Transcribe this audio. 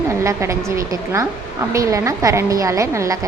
நல்லா கடைஞ்சி விட்டுக்கலாம். அப்படி இல்லைன்னா கரண்டியால் நல்லா.